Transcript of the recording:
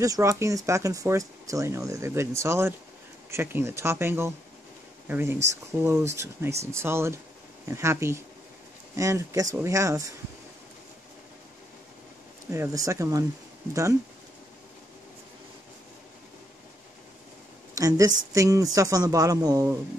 Just rocking this back and forth until I know that they're good and solid. Checking the top angle. Everything's closed nice and solid. I'm happy. And guess what we have? We have the second one done. And this thing, stuff on the bottom will